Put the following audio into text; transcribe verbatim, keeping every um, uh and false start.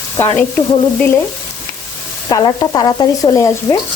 কারণ একটু হলুদ দিলে কালারটা তাড়াতাড়ি চলে আসবে।